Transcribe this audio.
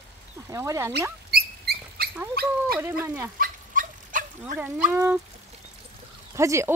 영월이 안녕? 아이고, 오랜만이야. 영월이 안녕. 가지.